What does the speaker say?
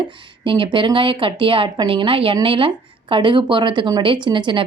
நீங்கள் பெருங்காய கட்டியாக ஆட் பண்ணிங்கன்னா எண்ணெயில் கடுகு போடுறதுக்கு முன்னாடியே சின்ன சின்ன.